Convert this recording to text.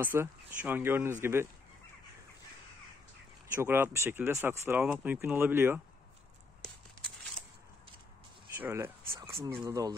Şu an gördüğünüz gibi çok rahat bir şekilde saksıları almak mümkün olabiliyor. Şöyle saksımızı da dolduralım.